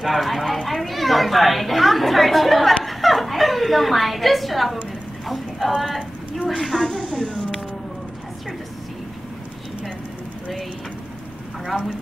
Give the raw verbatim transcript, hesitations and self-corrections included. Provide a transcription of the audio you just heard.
I, I, I really don't mind. I'm sorry, I really don't mind. Just shut up a minute. Okay. Uh, you have to test her to see if she can play around with.